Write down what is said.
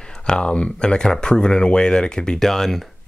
And they kind of proven in a way that it could be done.